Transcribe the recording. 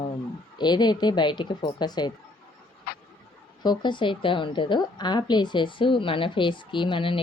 ఏదైతే బయటికి ఫోకస్ అవుతూ ఉంటుందో ఆ ప్లేసెస్ మన ఫేస్కి, మన.